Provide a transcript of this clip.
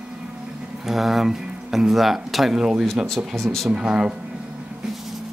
And that tightening all these nuts up hasn't somehow